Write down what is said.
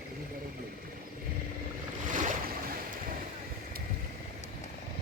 Друга робота.